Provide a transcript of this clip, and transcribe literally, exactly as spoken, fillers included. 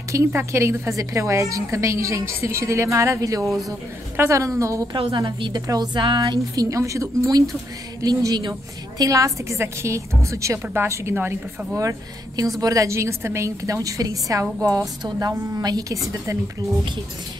Quem tá querendo fazer pré-wedding também, gente, esse vestido ele é maravilhoso. Pra usar no ano novo, pra usar na vida, pra usar, enfim, é um vestido muito lindinho. Tem lastex aqui, tô com sutiã por baixo, ignorem, por favor. Tem uns bordadinhos também, que dá um diferencial, eu gosto, dá uma enriquecida também pro look.